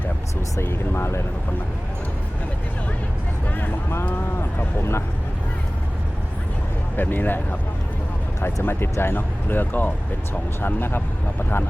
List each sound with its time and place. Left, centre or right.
0.6 s speech: left
3.6 s speech: left
6.9 s speech: left
8.6 s speech: left